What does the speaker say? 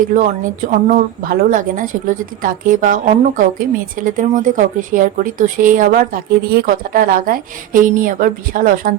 যেগুলো অন্য ভালো লাগে না, সেগুলো যদি তাকে বা অন্য কাউকে, মেয়ে ছেলেদের মধ্যে কাউকে শেয়ার করি, তো সে আবার তাকে দিয়ে কথাটা লাগায়, এই নিয়ে আবার বিশাল অশান্তি।